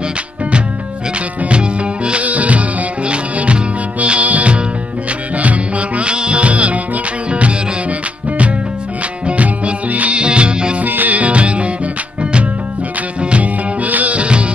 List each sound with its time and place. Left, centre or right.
1.5 s music: right
2.2 s music: right
4.0 s music: right
9.4 s music: right
10.1 s music: right
10.8 s music: right
11.1 s music: right
13.4 s music: right
14.1 s music: right